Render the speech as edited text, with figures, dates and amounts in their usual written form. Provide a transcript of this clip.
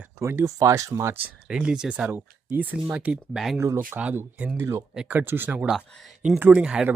21 March release చేశారు. ఈ సినిమాకి బెంగళూరులో కాదు, హిందీలో ఎక్కడ చూసినా కూడా, ఇంక్లూడింగ్ హైదరాబాద్.